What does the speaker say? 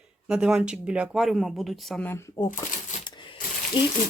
На диванчик біля акваріума будуть саме ок. І